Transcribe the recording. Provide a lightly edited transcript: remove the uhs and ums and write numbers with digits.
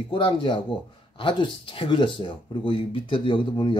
꼬랑지하고 아주 잘 그렸어요. 그리고 이 밑에도 여기도 보면.